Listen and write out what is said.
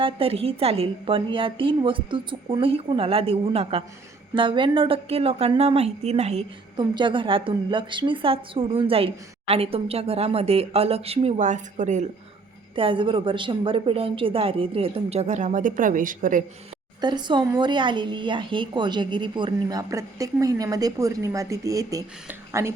तरीही चालेल, पण या तीन वस्तू चुकूनही कुणाला देऊ नका. 99% लोकांना माहिती नाही, तुमच्या घरातून लक्ष्मी साथ सोडून जाईल आणि तुमच्या घरामध्ये अलक्ष्मी वास करेल. त्याचबरोबर 100 पिढ्यांचे दारिद्र्य तुमच्या घरामध्ये प्रवेश करेल. तर सोमवारी आलेली आहे कोजागिरी पौर्णिमा. प्रत्येक महिन्यामध्ये पौर्णिमा तिथी येते आणि.